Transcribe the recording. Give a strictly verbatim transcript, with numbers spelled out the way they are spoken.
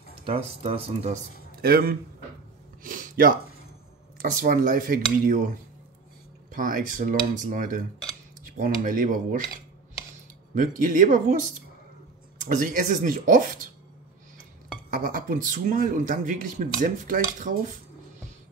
Das, das und das. Ähm, ja, das war ein Lifehack-Video. Par excellence, Leute. Ich brauche noch mehr Leberwurst. Mögt ihr Leberwurst? Also ich esse es nicht oft, aber ab und zu mal und dann wirklich mit Senf gleich drauf.